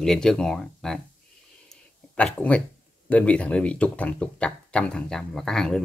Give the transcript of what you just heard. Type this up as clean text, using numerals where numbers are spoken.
Liền trước ngó. Đấy. Đặt cũng phải đơn vị thẳng đơn vị, chục thẳng chục, chặp, trăm thẳng trăm, và các hàng đơn.